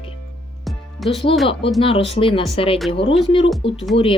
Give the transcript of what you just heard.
До слова, одна рослина середнього розміру утворює